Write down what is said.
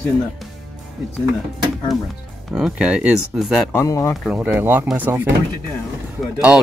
It's in the armrest. Okay, is that unlocked or would I lock myself in? Push it down. Oh,